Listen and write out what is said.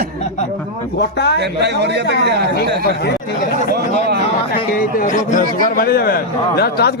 Sugar বাড়ি যাবে, যা টাচ।